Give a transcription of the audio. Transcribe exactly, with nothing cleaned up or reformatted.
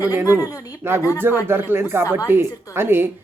నేను నాకు ఉద్యోగం దొరకలేదు కాబట్టి అని.